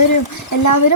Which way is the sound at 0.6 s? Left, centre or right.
Left.